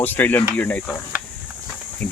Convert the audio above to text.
Australian beer na ito.